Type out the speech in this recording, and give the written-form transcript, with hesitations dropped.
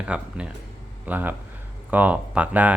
ครับเนี่ย นะครับ ก็ปักได้